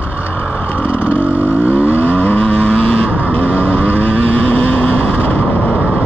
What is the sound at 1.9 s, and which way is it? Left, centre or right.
Vehicle, left.